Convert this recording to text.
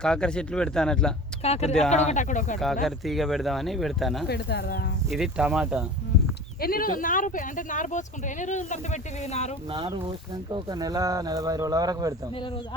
కాకర చెట్లు పెడతాను అట్లా. కాకర అక్కడ ఒకటి, అక్కడ ఒకటి. కాకర తీగ పెడదామని పెడతానా. పెడతారా? ఇది టమాటా. ఎన్ని రోజులు నారు అంటే నారు పోసుకుంటారు? ఎన్ని రోజుల తర్వాత పెట్టి నారు? నారు పోసినాక ఒక నెల 40 రోజుల వరకు పెడతాం. నెల రోజు.